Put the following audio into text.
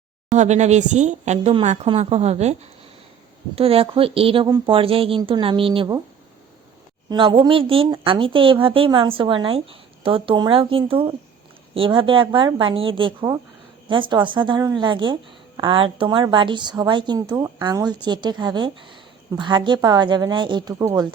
হবে না বেশি, একদম মাখো মাখো হবে। তো দেখো এই রকম পর্যায়ে কিন্তু নামিয়ে নেব। নবমীর দিন আমি তো এভাবেই মাংস বানাই, তো তোমরাও কিন্তু এভাবে একবার বানিয়ে দেখো, জাস্ট অসাধারণ লাগে। আর তোমার বাড়ির সবাই কিন্তু আঙুল চেটে খাবে, ভাগে পাওয়া যাবে না এটুকু বলতে।